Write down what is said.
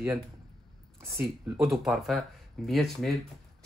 C'est l'eau de parfum 100 ml.